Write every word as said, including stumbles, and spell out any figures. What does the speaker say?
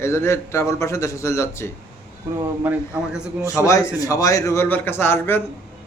এই জন্য ট্রাভেল পাশে দেশে চলে যাচ্ছি। কোনো মানে আমার কাছে কোনো সবাই সবাই রুবেল ভাইয়ের কাছে আসবেন।